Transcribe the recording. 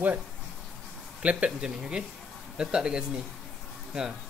Buat klepet macam ni, okey. Letak dekat sini. Ha.